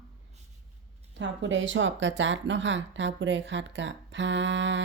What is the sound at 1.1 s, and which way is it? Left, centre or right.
Speech, right.